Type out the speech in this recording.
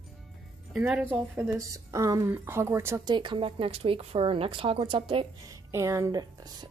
And that is all for this Hogwarts update. Come back next week for our next Hogwarts update. And